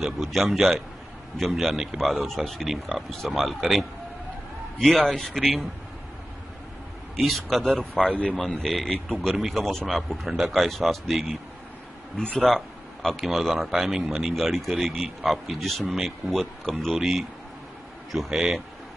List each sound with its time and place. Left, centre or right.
0.0 s speech: centre
4.7 s a man's voice: centre
7.2 s speech: centre
8.1 s a man's voice: centre
8.4 s speech: centre
12.2 s a man's voice: centre
12.4 s a sound: centre
13.2 s speech: centre